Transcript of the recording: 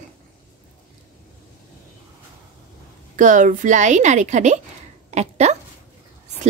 Curve line, আর এখানে একটা।